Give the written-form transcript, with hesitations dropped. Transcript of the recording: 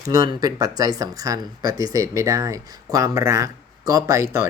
เงินเป็นปัจจัยสำคัญปฏิเสธไม่ได้ ความรักก็ไปต่อ